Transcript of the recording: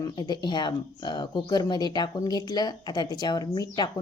ह्या कुकरमध्ये टाकून घेतलं. आता त्याच्यावर मीठ टाकून.